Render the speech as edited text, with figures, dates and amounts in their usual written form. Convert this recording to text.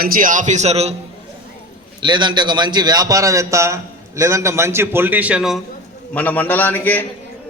మంచి ఆఫీసరు, లేదంటే ఒక మంచి వ్యాపారవేత్త, లేదంటే మంచి పొలిటీషియను మన మండలానికి.